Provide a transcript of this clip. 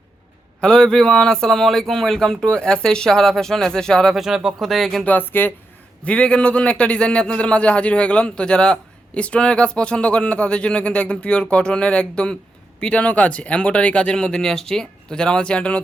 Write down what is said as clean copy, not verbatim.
Hello everyone, আসসালামু আলাইকুম, welcome to SS Sahara fashion. SS Sahara ফ্যাশনের পক্ষ থেকে কিন্তু আজকে বিবেকের নতুন একটা ডিজাইন নিয়ে আপনাদের মাঝে হাজির হয়ে গেলাম। তো যারা স্টোনের কাজ পছন্দ করেন না, তাদের জন্য কিন্তু একদম পিওর কটনের একদম পিটানো কাজ, এম্ব্রয়ডারি কাজের মধ্যে নিয়ে আসছি। তো যারা আমাদের চ্যানেলটা